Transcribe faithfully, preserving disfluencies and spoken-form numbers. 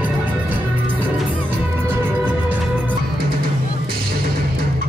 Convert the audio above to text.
(no speech)